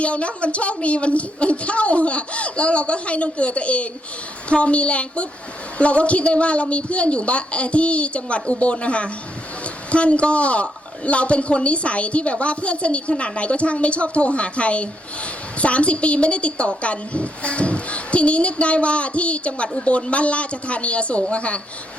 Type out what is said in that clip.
ยวนะมันโชคดีมันเข้าอะแล้วเราก็ให้น้ำเกลือตัวเอง พอมีแรงปุ๊บเราก็คิดได้ว่าเรามีเพื่อนอยู่บ้านที่จังหวัดอุบลนะคะ ท่านก็เราเป็นคนนิสัยที่แบบว่าเพื่อนสนิทขนาดไหนก็ช่างไม่ชอบโทรหาใคร 30 ปีไม่ได้ติดต่อกัน ทีนี้นึกได้ว่าที่จังหวัดอุบลบ้านราชธานีอโศกอะค่ะ